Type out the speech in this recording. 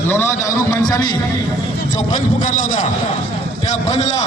लोणावळा जागरूक मंचाने जो बंद पुकारला होता, त्या बंदला.